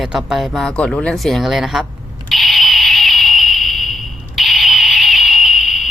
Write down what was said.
ต่อไปมากดลูกเล่นเสียงกันเลยนะครับ